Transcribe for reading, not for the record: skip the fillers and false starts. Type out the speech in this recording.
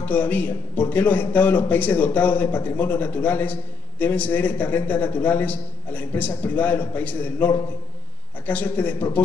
Todavía, ¿por qué los estados de los países dotados de patrimonios naturales deben ceder estas rentas naturales a las empresas privadas de los países del norte? ¿Acaso este despropósito